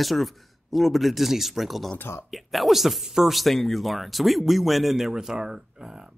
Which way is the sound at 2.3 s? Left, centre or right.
Centre.